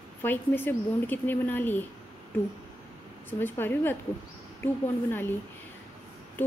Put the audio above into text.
5 में से बॉन्ड कितने बना लिए, 2। समझ पा रही हो बात को, 2 बॉन्ड बना लिए। तो।